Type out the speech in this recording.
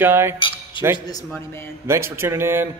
Guy. Cheers to this money, man. Thanks for tuning in.